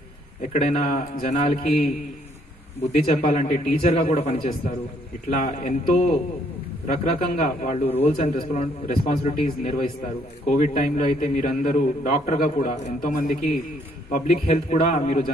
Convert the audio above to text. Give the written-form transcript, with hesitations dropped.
ఎక్కడైనా జనాలకి బుద్ధి చెప్పాలంటే టీచర్గా కూడా పనిచేస్తారు. ఇట్లా ఎంతో రకరకంగా వాళ్ళు roles and responsibilities నిర్వహిస్తారు. కోవిడ్ టైంలో అయితే మీరందరూ డాక్టర్గా కూడా ఎంతో మందికి పబ్లిక్ హెల్త్ కూడా మీరు.